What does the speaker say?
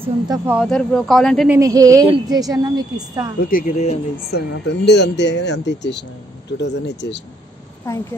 సొంత father bro, కావాలంటే నేను ఏ హెల్ప్ చేసినా మీకు ఇస్తాను. ఓకే ఓకే లేదండి, ఇస్తాను. నాతో ఉండేది అంతే కానీ అంతే ఇచ్చేసిన, 2000 ఇచ్చేసిన. Thank you.